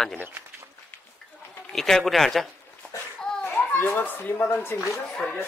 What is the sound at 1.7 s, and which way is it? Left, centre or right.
Speech, centre.